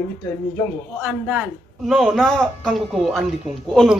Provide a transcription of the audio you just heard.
Itta e miijo ngo. O anndaali. Non, na kanko ko o anndi kon, ko onon.